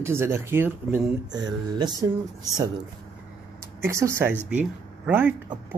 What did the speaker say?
الجزء الأخير من lesson 7، exercise B، write a.